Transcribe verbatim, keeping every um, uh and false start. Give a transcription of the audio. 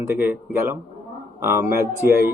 থেকে গেলাম math GI.